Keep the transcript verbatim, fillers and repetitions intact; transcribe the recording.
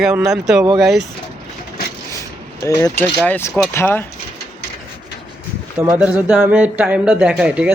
কেমন নামতে হবো গাইস, এই হচ্ছে গাইস কথা। তোমাদের যদি আমি টাইমটা দেখাই, ঠিক আছে।